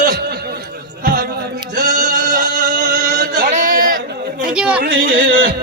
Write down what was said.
હારું. હજુ.